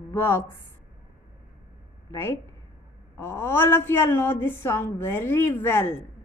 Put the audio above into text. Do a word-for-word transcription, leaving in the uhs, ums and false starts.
Box, right? All of you all know this song very well.